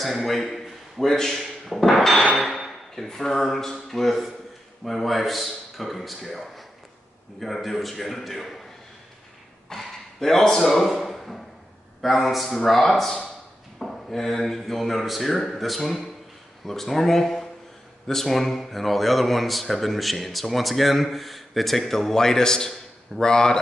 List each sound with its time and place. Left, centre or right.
0.0 s a man's voice: centre
2.3 s hammer: centre
3.1 s speech: centre
9.7 s a sound: centre
12.0 s speech: centre